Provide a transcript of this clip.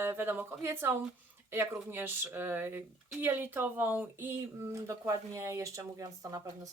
Wiadomo, kobiecą, jak również i jelitową, i dokładnie jeszcze mówiąc, to na pewno.